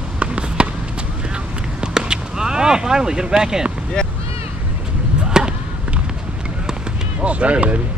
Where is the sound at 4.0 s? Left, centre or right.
Centre.